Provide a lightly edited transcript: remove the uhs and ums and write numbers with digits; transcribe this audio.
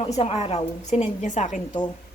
Isang araw, sinend niya sa akin to.